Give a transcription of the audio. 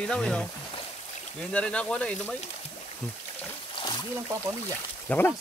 Ilaw, ilaw. Yan na rin ako na, inumay. Hindi lang papamilya. Nako na.